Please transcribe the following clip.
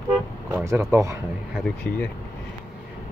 Còi rất là to. Đấy, hai túi khí đây.